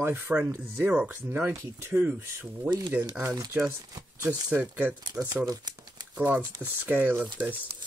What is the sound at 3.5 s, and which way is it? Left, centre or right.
Speech, right.